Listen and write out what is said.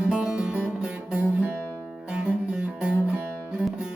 (no speech)